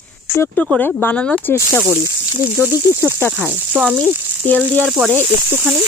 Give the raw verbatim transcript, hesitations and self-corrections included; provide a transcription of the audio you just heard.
একটু একটু করে বানানোর চেষ্টা করি যে যদি কিছু একটা খায়। তো আমি তেল দেওয়ার পরে একটুখানি।